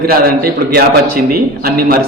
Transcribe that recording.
రాదంటే ఇప్పుడు గ్యాప్ వచ్చింది, అన్ని.